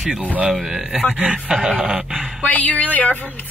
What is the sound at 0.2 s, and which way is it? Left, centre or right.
Speech, right.